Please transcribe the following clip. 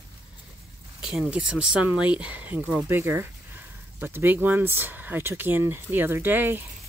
can get some sunlight and grow bigger. But the big ones I took in the other day.